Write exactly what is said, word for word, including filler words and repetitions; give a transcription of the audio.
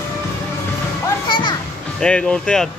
Ortada. Evet, ortaya at.